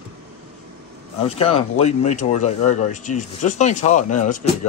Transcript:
I was kind of leading me towards that Gregoric's juice, but this thing's hot now. It's good to go.